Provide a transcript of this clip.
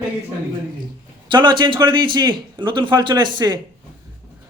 চলো চেঞ্জ করে দিয়েছি, নতুন ফল চলে এসছে।